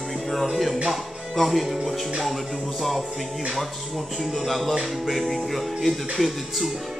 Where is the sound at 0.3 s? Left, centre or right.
Centre.